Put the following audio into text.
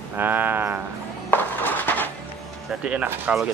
Nah, jadi enak kalau